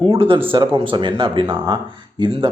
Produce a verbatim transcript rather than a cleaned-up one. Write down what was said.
கூடுதல் சிறப்பம்சம் என்ன அப்படின்னா, இந்த